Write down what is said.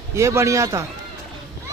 ये बढ़िया था।